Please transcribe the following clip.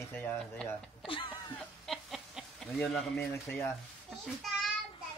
Saya, saya. Ngayon lang kami nagsaya.